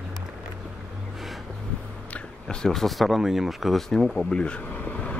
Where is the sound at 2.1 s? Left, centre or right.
Centre.